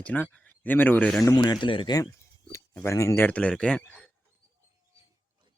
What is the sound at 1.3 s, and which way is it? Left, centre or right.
Speech, left.